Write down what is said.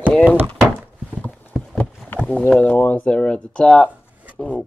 In. These are the ones that were at the top.